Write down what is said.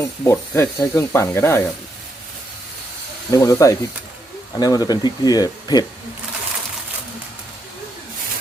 บดใช้เครื่องปั่นก็ได้ครับ นี่ผมจะใส่พริก อันนี้มันจะเป็นพริกที่เผ็ด